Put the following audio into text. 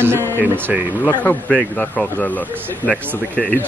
This is insane. Look how big that crocodile looks next to the cage.